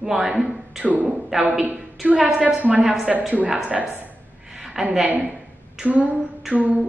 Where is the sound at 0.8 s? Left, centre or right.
Right.